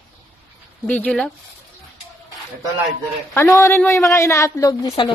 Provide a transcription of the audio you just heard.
Video lang. Ito live, direct. Panoorin mo yung mga ina-upload ni Salome.